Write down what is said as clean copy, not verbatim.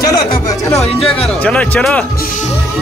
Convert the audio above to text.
चलो तब चलो एंजॉय करो। चलो चलो।